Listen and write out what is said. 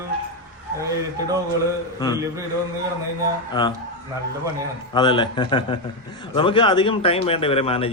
7-8 ഡോഗുകള് വലിയ ബ്രീഡ് വന്ന് കിടന്നു കഴിഞ്ഞാൽ നല്ല പണിയാണ്. അതല്ലേ, നമുക്ക് അധികം ടൈം വേണ്ട ഇവരെ മാനേജ്.